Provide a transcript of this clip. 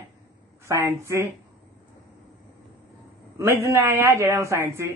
Fante. Me dzin nye Agyerɛ Mfante.